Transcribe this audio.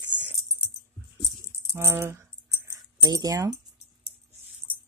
Lay down.